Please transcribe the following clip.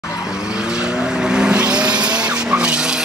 (no speech)